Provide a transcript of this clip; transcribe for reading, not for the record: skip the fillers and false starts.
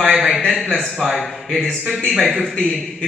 By 10 plus 5, it is 50 by 15.